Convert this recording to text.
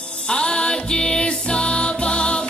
A chiesa.